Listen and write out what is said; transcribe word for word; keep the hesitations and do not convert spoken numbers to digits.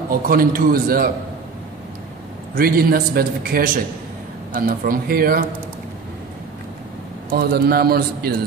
According to the reading specification, and from here, all the numbers is.